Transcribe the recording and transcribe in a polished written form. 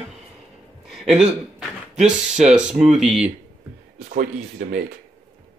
And this smoothie is quite easy to make.